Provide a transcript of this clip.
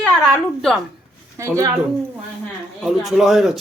আর আলুর দম। এই যে আলু, হ্যাঁ, আলু ছোলা হয়ে গেছে।